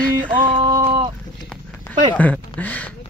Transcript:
Ib ob peb.